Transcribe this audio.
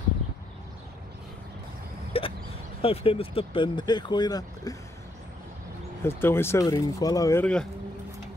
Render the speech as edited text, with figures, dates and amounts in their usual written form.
Ahí viene este pendejo, mira. Este güey se brincó a la verga.